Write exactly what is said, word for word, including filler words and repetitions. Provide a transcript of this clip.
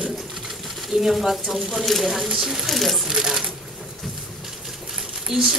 이명박 정권에 대한 심판이었습니다. 이